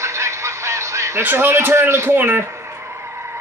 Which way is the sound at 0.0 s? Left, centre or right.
Right.